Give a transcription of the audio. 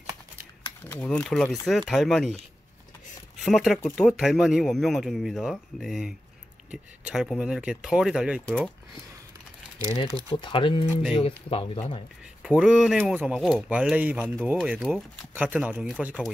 오돈톨라비스 달마니, 수마트라 끝도 달마니 원명아종입니다. 네, 잘 보면 이렇게 털이 달려 있고요. 얘네도 또 다른 네. 지역에서 또 나오기도 하나요? 보르네오 섬하고 말레이 반도에도 같은 아종이 서식하고.